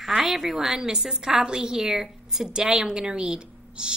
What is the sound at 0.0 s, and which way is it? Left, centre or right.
A woman's voice, centre.